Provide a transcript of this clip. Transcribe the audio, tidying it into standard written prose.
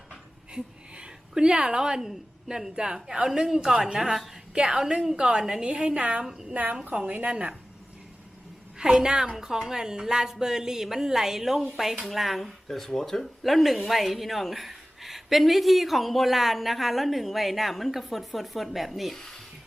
คุณย่าแล้วอันนั่นจ้ะแกเอานึ่งก่อนนะคะ แกเอานึ่งก่อนอันนี้ให้น้ำของไอ้นั่นอะให้น้ำของอันราสเบอร์รี่มันไหลลงไปข้างล่าง There's water. แล้วหนึ่งไว้พี่น้อง เป็นวิธีของโบราณนะคะ แล้วหนึ่งไว้น้ำมันก็ฟดฟดฟดแบบนี้